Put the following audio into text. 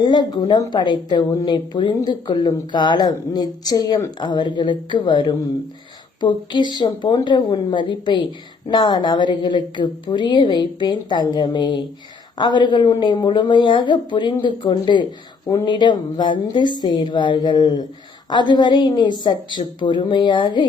நல்ல குணம் படைத்த உன்னை புரிந்து கொள்ளும் காலம் நிச்சயம் அவர்களுக்கு வரும். பொக்கிஷம் போன்ற உன் மதிப்பை நான் அவர்களுக்கு புரிய வைப்பேன் தங்கமே. அவர்கள் உன்னை முழுமையாக புரிந்து கொண்டு உன்னிடம் வந்து சேர்வார்கள். அதுவரை நீ சற்று பொறுமையாக.